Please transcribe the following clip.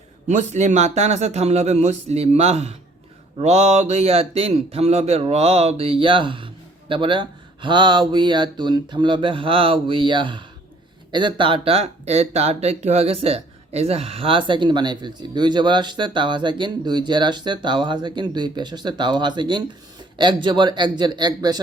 মুসলিমাতান আছে, থামলে হবে মুসলিমাহ। রদিয়াতিন থামলে হবে রদিয়াহ। তারপরে হাউইয়াতুন থামলে হবে হাউইয়াহ। এই যে তাটা, এই তাটা কি হয়ে গেছে? এই যে হা সাকিন বানিয়ে ফেলছি। দুই জবর আসছে তাও হা সাকিন, দুই জের আসছে তাও হা সাকিন, দুই পেশ আসছে তাও হা সাকিন, এক জবর এক জের এক পেশ।